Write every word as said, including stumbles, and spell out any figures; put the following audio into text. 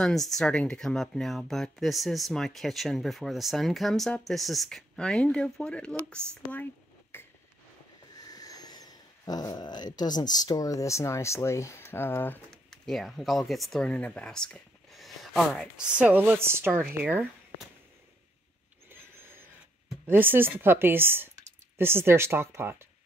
Sun's starting to come up now, but this is my kitchen before the sun comes up. This is kind of what it looks like. Uh, it doesn't store this nicely. Uh, yeah, it all gets thrown in a basket. All right, so let's start here. This is the puppies. This is their stock pot.